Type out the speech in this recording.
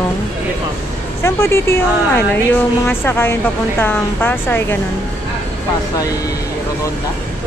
Saan po dito yung, ano, yung mga sakayan papuntang Pasay, ganun? Pasay Rotonda.